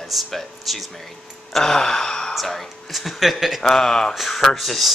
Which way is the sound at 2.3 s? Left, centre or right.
Centre.